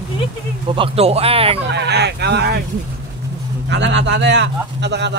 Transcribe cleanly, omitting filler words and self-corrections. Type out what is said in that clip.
Babak doeng. Kawan. Kata-katanya ya, kata-kata.